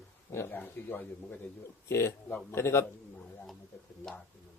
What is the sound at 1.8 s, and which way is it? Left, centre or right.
A man's voice, left.